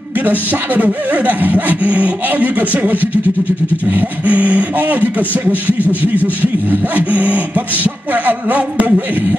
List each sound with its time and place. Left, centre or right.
0.2 s speech: right